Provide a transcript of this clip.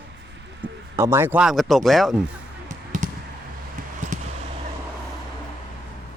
เอาไม้คว้างก็ตกแล้ว